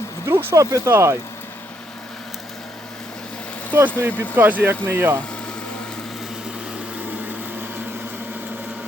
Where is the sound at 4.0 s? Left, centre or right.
Right.